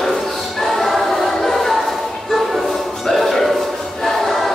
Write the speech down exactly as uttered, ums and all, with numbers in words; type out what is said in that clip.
Left turn.